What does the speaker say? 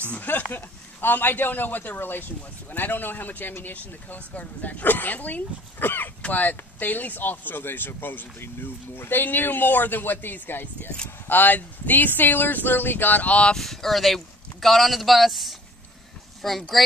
I don't know what their relation was to, and I don't know how much ammunition the Coast Guard was actually handling, but they at least offered. So they supposedly knew more than They knew more than what these guys did. These sailors literally got off, or they got onto the bus from Great.